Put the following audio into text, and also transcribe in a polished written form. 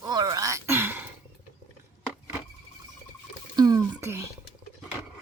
Alright. Okay.